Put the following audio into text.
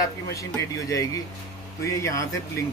आपकी machine ready हो जाएगी तो ये यहाँ से ब्लिंक।